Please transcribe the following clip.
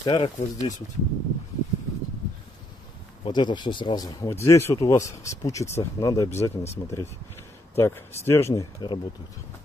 Арок вот здесь вот. Вот это все сразу. Вот здесь вот у вас спучится, надо обязательно смотреть. Так, стержни работают.